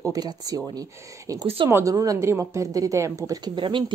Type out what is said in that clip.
operazioni. E in questo modo non andremo a perdere tempo, perché veramente.